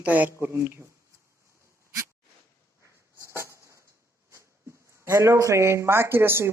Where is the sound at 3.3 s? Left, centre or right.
Right.